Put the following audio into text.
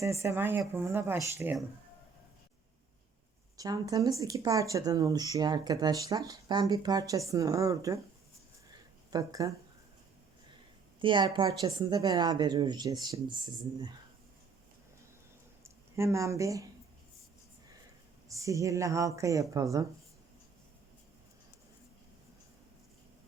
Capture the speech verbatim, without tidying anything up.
Hemen yapımına başlayalım. Çantamız iki parçadan oluşuyor arkadaşlar. Ben bir parçasını ördüm. Bakın. Diğer parçasını da beraber öreceğiz şimdi sizinle. Hemen bir sihirli halka yapalım.